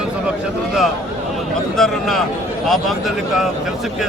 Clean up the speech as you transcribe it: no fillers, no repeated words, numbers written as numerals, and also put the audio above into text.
ವಿಧಾನಸಭಾ ಕ್ಷೇತ್ರದ ಮತದಾರರನ್ನ ಆ ಭಾಗದಲ್ಲಿ ಕೆಲಸಕ್ಕೆ.